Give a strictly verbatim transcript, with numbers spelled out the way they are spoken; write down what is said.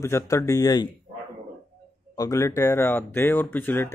पचहत्तर D I, अगले tyre आधे और पिछले।